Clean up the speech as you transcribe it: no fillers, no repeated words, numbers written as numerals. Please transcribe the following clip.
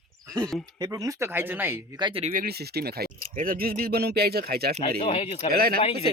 हे फ्रूट नुसतं खायचं नाही, हे काहीतरी वेगळी सिस्टीम आहे खायची. याचा ज्यूस बीस बनवून प्यायचं, खायचं असणार आहे. याला आहे ना कसं.